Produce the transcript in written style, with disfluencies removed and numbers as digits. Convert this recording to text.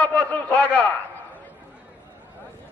पासून स्वागत.